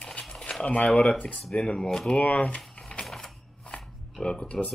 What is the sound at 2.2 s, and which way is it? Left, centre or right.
Speech, left.